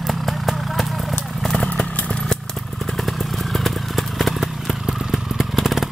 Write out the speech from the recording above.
(no speech)